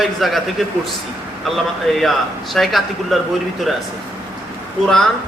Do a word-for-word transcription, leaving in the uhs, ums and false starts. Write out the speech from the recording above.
কয়েক জায়গা থেকে পড়ছি, আল্লামা ইয়া শাইখ আতিকুল্লাহর বইয়ের ভিতরে আছে কোরআন।